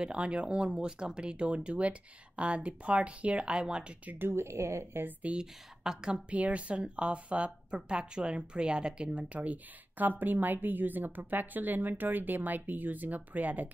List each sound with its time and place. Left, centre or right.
0.0 s speech: centre
4.2 s a woman's voice: right
5.2 s speech: centre
6.3 s speech: right